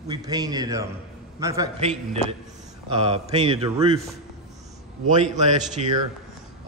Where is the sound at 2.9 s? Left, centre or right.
Right.